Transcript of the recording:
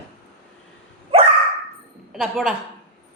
എടാ പോടാ.